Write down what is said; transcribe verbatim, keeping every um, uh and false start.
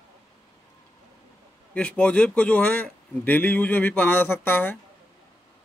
इस पौजेब को जो है डेली यूज में भी पहना जा सकता है।